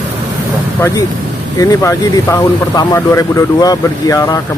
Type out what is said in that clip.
Pak Haji, ini Pak Haji di tahun pertama 2022 berziarah ke